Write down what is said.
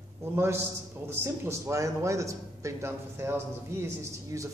Well, the simplest way, and the way that's been done for thousands of years, is to use a